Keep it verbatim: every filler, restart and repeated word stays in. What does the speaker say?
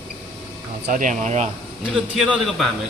啊，早点嘛是吧？这个贴到这个板没。